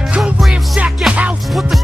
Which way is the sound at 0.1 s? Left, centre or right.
Centre.